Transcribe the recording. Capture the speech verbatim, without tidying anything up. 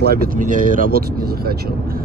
Расслабит меня и работать не захочу.